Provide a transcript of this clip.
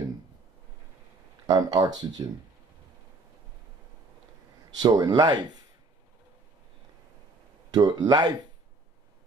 And oxygen. So in life, to life.